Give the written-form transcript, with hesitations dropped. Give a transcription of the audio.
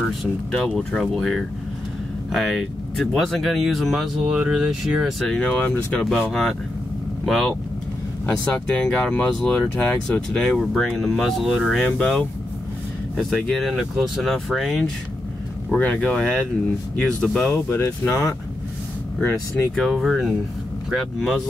Some double trouble here. I wasn't going to use a muzzleloader this year. I said, you know, I'm just going to bow hunt. Well, I sucked in, got a muzzleloader tag, so today we're bringing the muzzleloader and bow. If they get into close enough range, we're going to go ahead and use the bow, but if not, we're going to sneak over and grab the muzzle.